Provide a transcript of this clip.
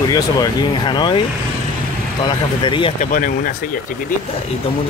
Curioso porque aquí en Hanoi todas las cafeterías te ponen una silla chiquitita y todo el mundo